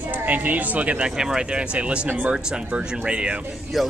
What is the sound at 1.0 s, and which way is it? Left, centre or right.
Speech, centre.